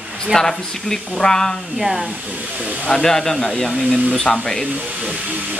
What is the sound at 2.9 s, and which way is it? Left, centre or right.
Speech, centre.